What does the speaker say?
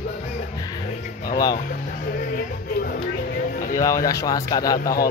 Olha lá, ó. Ali lá onde a churrascada já tá rolando.